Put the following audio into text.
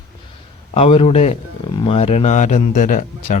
അവരുടെ മരണാനന്തര.